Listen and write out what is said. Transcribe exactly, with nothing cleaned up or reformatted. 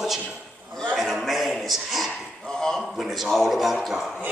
Fortunate and a man is happy Uh-huh. when it's all about God.